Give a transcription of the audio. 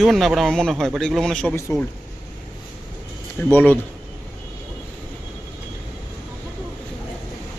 না, বাট আমার মনে হয়, বাট এগুলো মনে হয় সবই সোল্ড। বলদ।